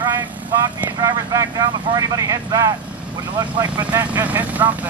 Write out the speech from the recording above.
Try and lock these drivers back down before anybody hits that, which it looks like Bennett just hit something.